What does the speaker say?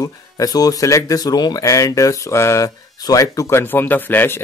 So select this ROM and swipe to confirm the flash.